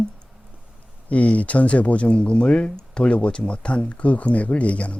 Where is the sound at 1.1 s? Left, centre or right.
Left.